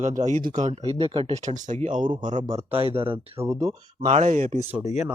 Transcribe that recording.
ಅಂದರೆ ಐದನೇ ಕಂಟೆಸ್ಟೆಂಟ್ಸ್ ಆಗಿ ಅವರು ಹೊರ ಬರ್ತಾ ಇದ್ದಾರೆ ಅಂತ ಹೇಳ್ಬೋದು ನಾಳೆ ಎಪಿಸೋಡಿಗೆ.